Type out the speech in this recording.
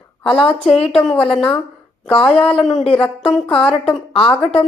అలా చేయటం వలన గాయాల నుండి రక్తం కారటం ఆగటం.